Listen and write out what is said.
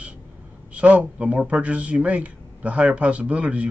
So, the more purchases you make, the higher possibilities you